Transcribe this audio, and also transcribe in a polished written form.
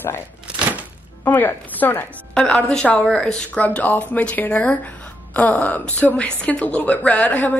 Night. Oh my god, so nice. I'm out of the shower. I scrubbed off my tanner. So my skin's a little bit red. I have my